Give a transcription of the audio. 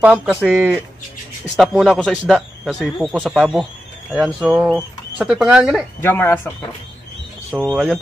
Pump kasi stop muna ako sa isda kasi focus sa pabo. Ayan, so sa ito pangalan gani? Jomar Asocro. So ayan.